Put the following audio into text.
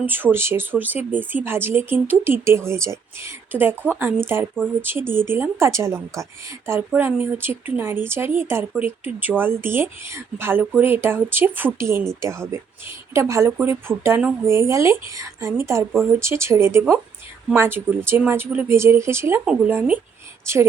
সর্ষে সর্ষে বেশি ভাজলে কিন্তু তিতে হয়ে যায়। তো দেখো আমি তারপর হচ্ছে দিয়ে দিলাম কাঁচা লঙ্কা। তারপর আমি হচ্ছে একটু নাড়িয়ে চাড়িয়ে তারপর একটু জল দিয়ে ভালো করে এটা হচ্ছে ফুটিয়ে নিতে হবে। এটা ভালো করে ফুটানো হয়ে গেলে আমি তারপর হচ্ছে ছেড়ে দেব মাছগুলো। যে মাছগুলো ভেজে রেখেছিলাম ওগুলো আমি ছেড়ে।